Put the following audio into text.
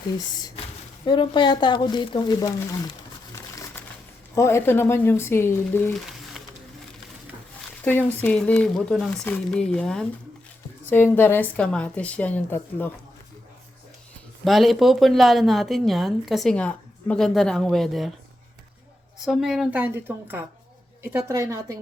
Meron pa yata ako ditong ibang ano. Oh, ito naman yung sili. Ito yung sili, buto ng sili, yan. So, yung the rest, kamatis, yan yung tatlo. Bale, ipupunla na natin yan kasi nga, maganda na ang weather. So, meron tayong ditong cup. Itatry natin.